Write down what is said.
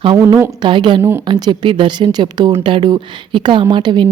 అవును తాగాను అని చెప్పి దర్శన్ చెప్తూ ఉంటాడు. ఇక ఆ మాట విని.